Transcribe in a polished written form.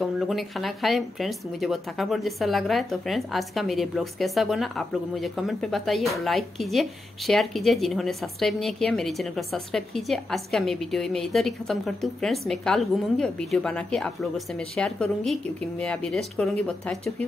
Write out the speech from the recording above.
तो उन लोगों ने खाना खाए। फ्रेंड्स मुझे बहुत थकावट जैसा लग रहा है। तो फ्रेंड्स आज का मेरे ब्लॉग्स कैसा बना आप लोग मुझे कमेंट में बताइए और लाइक कीजिए, शेयर कीजिए। जिन्होंने सब्सक्राइब नहीं किया मेरे चैनल को सब्सक्राइब कीजिए। आज का मैं वीडियो में इधर ही ख़त्म करती हूँ। फ्रेंड्स मैं कल घूमूंगी और वीडियो बना के आप लोगों से मैं शेयर करूँगी, क्योंकि मैं अभी रेस्ट करूँगी, बहुत थक चुकी हूँ।